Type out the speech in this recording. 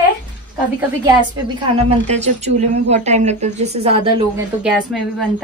कभी कभी गैस पे भी खाना बनता है, जब चूल्हे में बहुत टाइम लगता है, जैसे ज़्यादा लोग हैं तो गैस में भी बनता है।